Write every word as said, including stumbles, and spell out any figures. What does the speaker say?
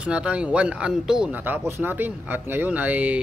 Natin one and two, natapos natin. At ngayon ay